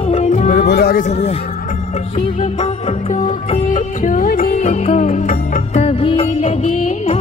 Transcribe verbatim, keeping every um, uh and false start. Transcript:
मेरे भोले आगे चल रहे हैं। शिव भक्तों के चोले को कभी लगे।